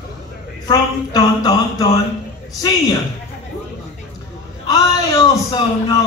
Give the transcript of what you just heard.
From Don Don Don Senior. I also know.